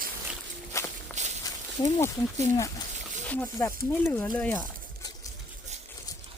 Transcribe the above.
เฮ้ยหมดจริงๆอ่ะ หมดแบบไม่เหลือเลยอ่ะ